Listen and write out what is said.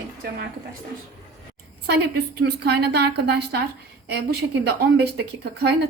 Yapacağım arkadaşlar. Salepli sütümüz kaynadı arkadaşlar. Bu şekilde 15 dakika kaynatacağım.